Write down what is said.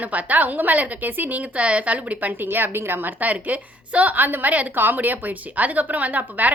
பார்த்தா உங்க மேல இருக்க கேஸை நீங்க தள்ளுபடி பண்ணிட்டீங்களே அப்படிங்கிற மாதிரி தான் இருக்கு. ஸோ அந்த மாதிரி அது காமெடியாக போயிடுச்சு. அதுக்கப்புறம் வந்து அப்போ வேற.